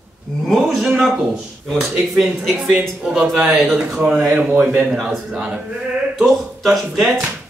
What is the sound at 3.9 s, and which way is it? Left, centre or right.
Speech, centre.